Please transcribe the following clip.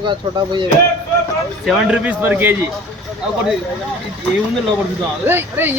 70 rupees per KG. ఒకటి ఏముంది లోపల చూద్దాం.